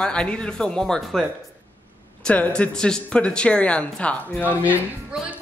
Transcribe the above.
I needed to film one more clip to just put a cherry on top, you know what I mean? Yeah, you really